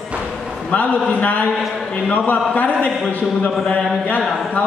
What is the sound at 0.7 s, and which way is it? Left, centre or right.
A man's voice, left.